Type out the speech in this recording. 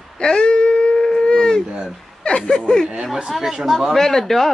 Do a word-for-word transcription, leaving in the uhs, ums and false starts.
เอ้ย Mom and Dad. And, oh, and what's the picture on the bottom? Where the dog?